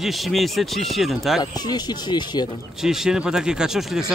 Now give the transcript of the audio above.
30 miejsce, 31, tak? Tak, 30, 31. 31 po takie kaczuszki, tak samo.